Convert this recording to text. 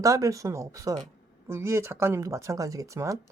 정답일 수는 없어요. 위에 작가님도 마찬가지겠지만.